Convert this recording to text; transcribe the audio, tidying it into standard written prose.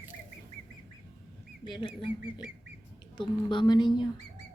Dira lang kay itumba man ninyo.